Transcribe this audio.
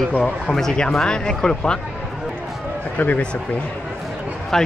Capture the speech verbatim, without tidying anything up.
Dico come si chiama? Eh, eccolo qua. È proprio questo qui. Fa il